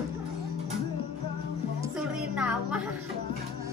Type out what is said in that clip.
สุรินทร์หนาวมาก